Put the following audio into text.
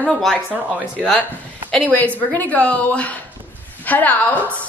Don't know why, because I don't always do that. Anyways, we're gonna go head out.